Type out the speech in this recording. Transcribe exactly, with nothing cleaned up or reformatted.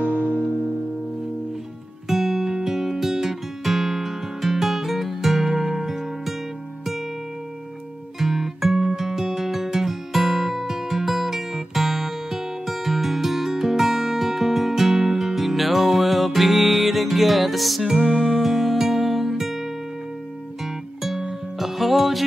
You know we'll be together soon. I hold you.